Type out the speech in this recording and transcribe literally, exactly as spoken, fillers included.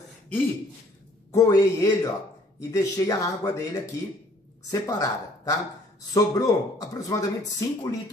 E coei ele, ó, e deixei a água dele aqui separada, tá? Sobrou aproximadamente cinco litros.